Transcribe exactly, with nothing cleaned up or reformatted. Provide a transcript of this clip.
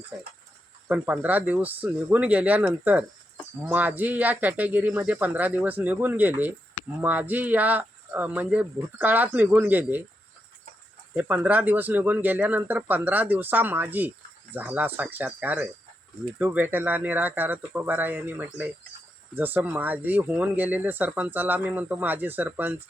आहे. पण पंधरा दिवस निघून गेल्यानंतर माझी या कॅटेगरीमध्ये पंधरा दिवस निघून गेले, माझी या अ, म्हणजे भूतकाळात निघून गेले. ते पंधरा दिवस निघून गेल्यानंतर पंधरा दिवसा माझी झाला साक्षात्कार, विठू भेटला निराकार, तुकोबाराय यांनी म्हटलंय. जसं माझी होऊन गेलेले सरपंचाला आम्ही म्हणतो माजी सरपंच.